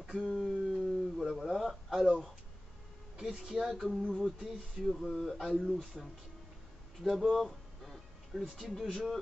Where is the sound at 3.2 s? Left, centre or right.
Centre.